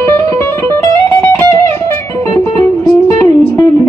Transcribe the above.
(no speech)